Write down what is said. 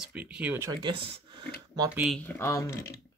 Bit here, which I guess might be